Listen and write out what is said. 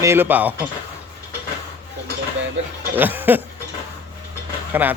นี่หรือเปล่า ผมโดนแบนไป ขนาด